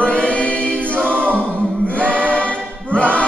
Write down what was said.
Praise on that bright.